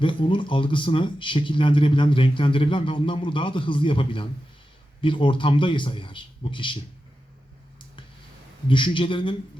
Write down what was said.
Ve onun algısını şekillendirebilen, renklendirebilen ve ondan bunu daha da hızlı yapabilen bir ortamdaysa eğer bu kişi, düşüncelerinin